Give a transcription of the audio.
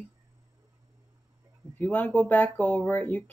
If you want to go back over it, you